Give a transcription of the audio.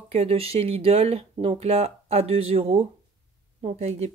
De chez Lidl, donc là à 2 €. Donc avec des